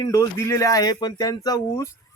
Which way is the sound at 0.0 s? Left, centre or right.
Left.